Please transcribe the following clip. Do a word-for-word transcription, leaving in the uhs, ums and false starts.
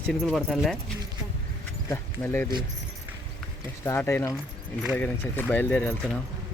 చినుకులు పడతానులే, దా, మెల్లగా దిగు. స్టార్ట్ అయినాం, ఇంటి దగ్గర నుంచి అయితే బయలుదేరి వెళ్తున్నాం.